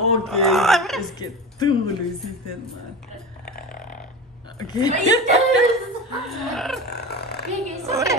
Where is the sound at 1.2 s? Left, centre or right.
Centre.